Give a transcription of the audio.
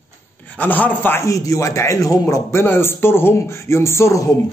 أنا هرفع ايدي وادعي لهم ربنا يسترهم ينصرهم.